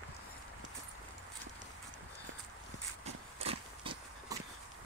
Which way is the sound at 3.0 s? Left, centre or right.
Centre.